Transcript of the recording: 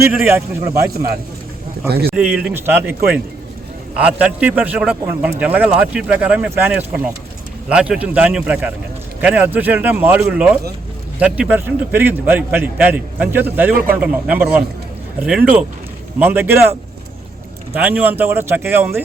ఇమీడియట్గా యాక్షన్ కూడా బాధ్యత నాది. ఈల్డింగ్ స్టార్ట్ ఎక్కువైంది. ఆ 30% కూడా మనం జనరల్గా లాస్ట్ ఇయర్ ప్రకారం మేము ప్లాన్ వేసుకున్నాం, లాస్ట్ వచ్చిన ధాన్యం ప్రకారంగా. కానీ అదృష్టం ఏంటంటే మాడుగుల్లో 30% పెరిగింది వరి ప్యాడీ. అంచేత అది కూడా కొంటున్నాం, నెంబర్ 1. 2, మన దగ్గర ధాన్యం అంతా కూడా చక్కగా ఉంది.